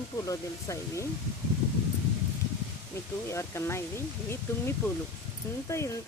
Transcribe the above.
పూలో తెలుసా ఇవి మీకు ఎవరికన్నా? ఇవి తుమ్మి పూలు. ఇంత ఇంత.